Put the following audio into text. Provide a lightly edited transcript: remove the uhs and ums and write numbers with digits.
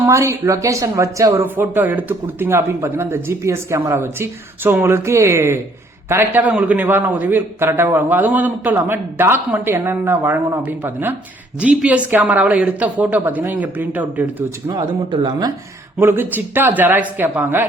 மாதிரி லொகேஷன் வச்ச ஒரு போட்டோ எடுத்து கொடுத்தீங்க அப்படின்னு பார்த்தீங்கன்னா இந்த GPS camera வச்சு ஸோ உங்களுக்கு கரெக்டாகவே உங்களுக்கு நிவாரண உதவி கரெக்டாக வழங்கும். அது மட்டும் இல்லாமல் டாக்குமெண்ட் என்னென்ன வழங்கணும் அப்படின்னு பார்த்தீங்கன்னா GPS கேமராவில் எடுத்த போட்டோ பார்த்தீங்கன்னா இங்கே பிரிண்ட் அவுட் எடுத்து வச்சுக்கணும். அது மட்டும் இல்லாமல் உங்களுக்கு சிட்டா ஜெராக்ஸ் கேட்பாங்க.